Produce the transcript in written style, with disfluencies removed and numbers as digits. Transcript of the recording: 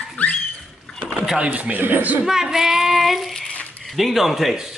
Kylie just made a mess. My bad. Ding dong taste.